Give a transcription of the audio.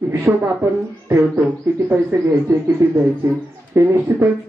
हिशोब आपण ठेवतो, किती पैसे घ्यायचे, किती द्यायचे, हे निश्चितच.